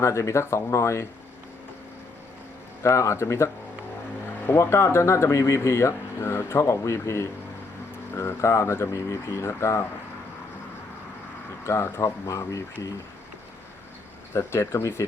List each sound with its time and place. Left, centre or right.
0.0 s speech: left
2.8 s speech: left
11.6 s speech: left
14.3 s speech: left